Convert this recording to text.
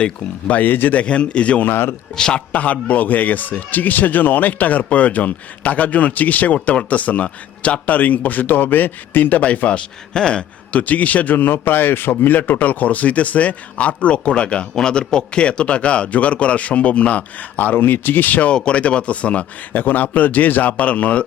আলাইকুম ভাই, এই যে দেখেন, এই যে ওনার 7টা হার্ট ব্লক হয়ে গেছে। চিকিৎসার জন্য অনেক টাকার প্রয়োজন, টাকার জন্য চিকিৎসা করতে পারতেছে না। 4টা রিং বসাতে হবে, 3টা বাইপাস। হ্যাঁ, তো চিকিৎসার জন্য প্রায় সব মিলে টোটাল খরচ হইতেছে 8 লক্ষ টাকা। ওনাদের পক্ষে এত টাকা জোগাড় করা সম্ভব না, আর উনি চিকিৎসাও করাইতে পারতেছে না। এখন আপনারা যে যা পারেন।